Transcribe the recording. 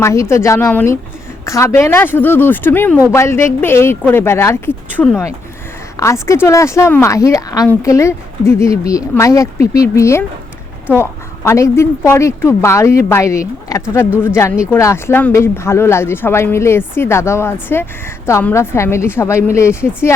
মাহি তো জানো এমনই খাবে না, শুধু দুষ্টুমি, মোবাইল দেখবে, এই করে বেড়ায়, আর কিচ্ছু নয়। আজকে চলে আসলাম মাহির আঙ্কেলের দিদির বিয়ে, মাহির এক পিপির বিয়ে। তো অনেক দিন পরে একটু বাড়ির বাইরে এতটা দূর জার্নি করে আসলাম, বেশ ভালো লাগছে। সবাই মিলে এসেছি, দাদাও আছে, তো আমরা ফ্যামিলি সবাই মিলে এসেছি।